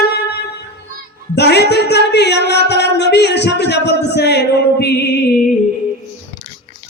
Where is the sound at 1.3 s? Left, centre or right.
Left.